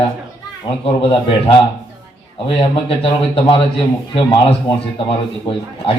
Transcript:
વણકરો બધા બેઠા. હવે એમ કે ચલો ભાઈ, તમારા જે મુખ્ય માણસ કોણ છે, તમારો જે કોઈ.